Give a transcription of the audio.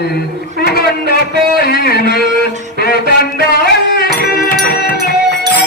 सुगंध पाहिलं तो दंड.